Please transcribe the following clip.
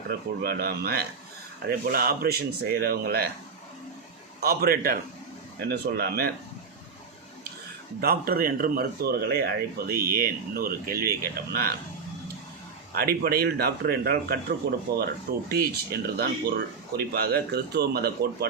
கூப்பிடாமல், அதே போல் operation செய்கிறவங்கள operator என்று சொல்லாமல் டாக்டர் என்று மருத்துவர்களை அழைப்பது ஏன் ஒரு கேள்வியை கேட்டோம்னா, அடிப்படையில் டாக்டர் என்றால் கற்றுக் கொடுப்பவர், டு டீச் என்று தான் பொருள். குறிப்பாக கிறிஸ்துவ மத கோட்பாடு.